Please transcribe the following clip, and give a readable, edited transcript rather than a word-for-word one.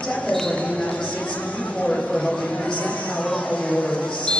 Devitt of the United States Marine Corps for helping present our awards.